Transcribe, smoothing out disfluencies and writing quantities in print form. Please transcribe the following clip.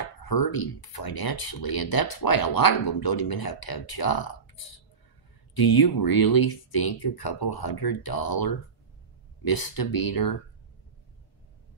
Hurting financially, and that's why a lot of them don't even have to have jobs. Do you really think a couple hundred dollar misdemeanor